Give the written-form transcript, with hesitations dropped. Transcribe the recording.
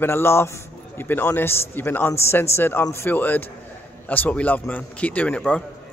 Been a laugh, you've been honest, you've been uncensored, unfiltered. That's what we love, man. Keep doing it, bro.